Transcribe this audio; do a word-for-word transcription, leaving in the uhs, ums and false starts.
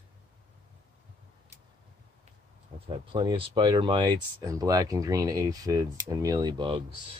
I've had plenty of spider mites and black and green aphids and mealybugs.